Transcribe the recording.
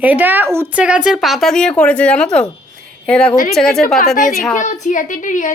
এটা উচ্ছে গাছের পাতা দিয়ে করেছে জানো তো, এ দেখো উচ্ছে গাছের পাতা দিয়ে ঝাঁপ। দেখেওছি, এত।